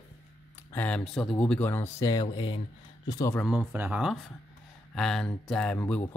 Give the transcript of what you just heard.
So they will be going on sale in just over a month and a half, and we will